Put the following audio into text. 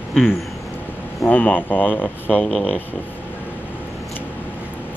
Oh my god, it's so delicious.